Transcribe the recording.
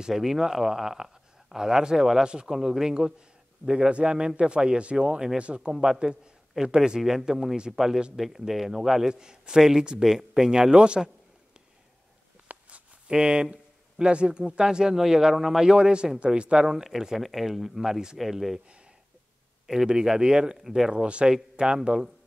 Se vino a darse de balazos con los gringos. Desgraciadamente falleció en esos combates el presidente municipal de Nogales, Félix B. Peñalosa. Las circunstancias no llegaron a mayores, se entrevistaron el brigadier de Rosey Campbell.